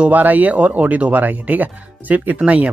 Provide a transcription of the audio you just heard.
2 बार आई है और OD 2 बार आई है, ठीक है, सिर्फ इतना ही है।